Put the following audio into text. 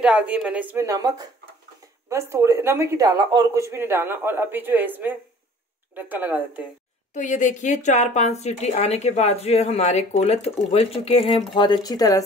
डाल दिए मैंने इसमें नमक, बस थोड़े नमक ही डाला और कुछ भी नहीं डालना। और अभी जो है इसमें ढक्कन लगा देते हैं। तो ये देखिए 4-5 सीटी आने के बाद जो है हमारे कोलथ उबल चुके हैं बहुत अच्छी तरह।